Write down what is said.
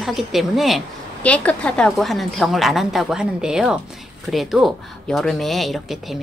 하기 때문에 깨끗하다고 하는 병을 안 한다고 하는데요. 그래도 여름에 이렇게 되면.